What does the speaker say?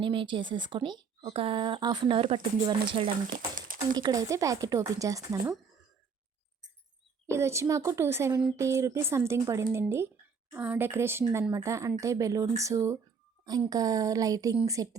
మేము చేసేసుకొని ఒక half an hour పట్టింది ఇవన్నీ చేయడానికి. ఇంక ఇక్కడైతే ప్యాకెట్ ఓపెన్ చేస్తున్నాను. ఇది వచ్చి మాకు 270 రూపీస్ సంథింగ్ పడిందండి. డెకరేషన్ అనమాట. అంటే బెలూన్స్ ఇంకా లైటింగ్ సెట్.